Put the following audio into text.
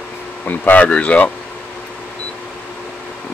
When the power goes out.